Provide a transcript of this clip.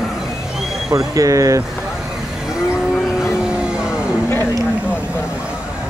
Porque.